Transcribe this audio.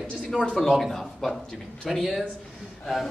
Just ignore it for long enough. What do you mean, 20 years?